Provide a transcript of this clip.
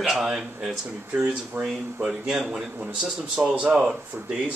Time, and it's going to be periods of rain, but again, when a system stalls out for days.